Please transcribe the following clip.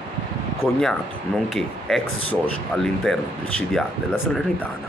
Cognato, nonché ex socio all'interno del CDA della Salernitana.